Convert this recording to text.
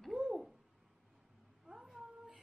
Woo!